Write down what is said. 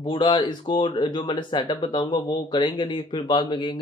बूढ़ा इसको जो मैंने सेटअप बताऊंगा वो करेंगे नहीं, फिर बाद में कहेंगे।